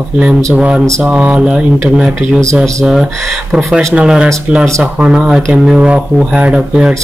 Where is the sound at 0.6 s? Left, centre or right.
Centre.